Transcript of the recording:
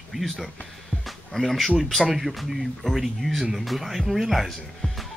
Use them. I mean, I'm sure some of you are probably already using them without even realizing.